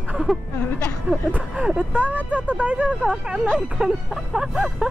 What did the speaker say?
歌はちょっと大丈夫かわかんないかな。